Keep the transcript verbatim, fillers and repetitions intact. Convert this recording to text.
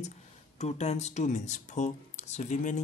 two times two means four. So remaining.